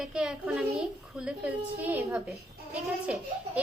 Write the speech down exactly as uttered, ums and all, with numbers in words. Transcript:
এটাকে এখন আমি খুলে ফেলছি এভাবে, ঠিক আছে?